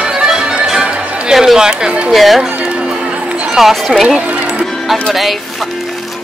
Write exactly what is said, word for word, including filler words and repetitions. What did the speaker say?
You would like it. Yeah. Past me. I've got a.